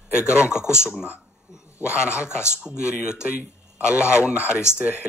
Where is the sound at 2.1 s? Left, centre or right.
Left.